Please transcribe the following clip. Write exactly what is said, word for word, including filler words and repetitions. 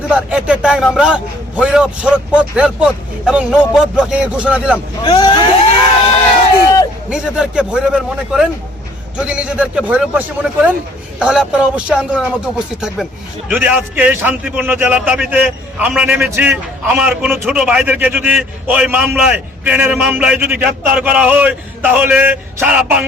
এট এ time আমরা ভৈরব সড়কপথ, রেলপথ এবং নৌপথ ব্লকিং এর ঘোষণা দিলাম। যদি নিজেদেরকে ভৈরবের মনে করেন, যদি নিজেদেরকে ভৈরববাসী মনে করেন, তাহলে আপনারা অবশ্যই আন্দোলনের মধ্যে উপস্থিত থাকবেন। যদি আজকে এই শান্তিপূর্ণ জেলার দাবিতে আমরা নেমেছি, আমার কোনো ছোট ভাইদেরকে যদি ওই মামলায়, ট্রেনের মামলায় যদি গ্রেপ্তার করা হয়, তাহলে সারা বাংলা।